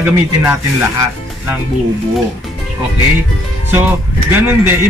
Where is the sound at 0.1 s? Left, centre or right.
Centre.